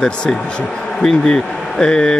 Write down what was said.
16, quindi è